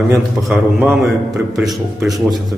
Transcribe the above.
Момент похорон мамы пришлось это.